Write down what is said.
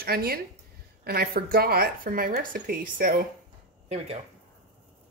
Onion, and I forgot from my recipe, so there we go.